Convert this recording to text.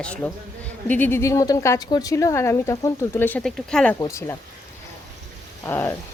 আসলো। দিদি দিদির মতন কাজ করছিল, আর আমি তখন তুলতুলের সাথে একটু খেলা করছিলাম। আর।